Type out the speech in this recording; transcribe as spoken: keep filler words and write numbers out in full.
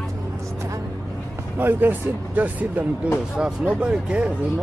No, you can sit, just sit and do your stuff. Nobody cares, you know.